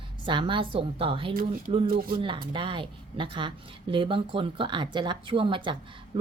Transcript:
สามารถส่งต่อให้รุ่นลูกรุ่นหลานได้นะคะ หรือบางคนก็อาจจะรับช่วงมาจาก